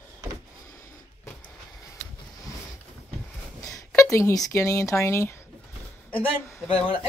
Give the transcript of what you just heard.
Good thing he's skinny and tiny. And then, if I want to